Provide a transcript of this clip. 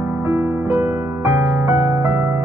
(no speech)